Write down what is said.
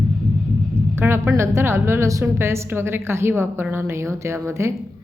कारण आपण नंतर आलं लसूण पेस्ट वगैरे काही वापरणार नाही आहोत यामध्ये.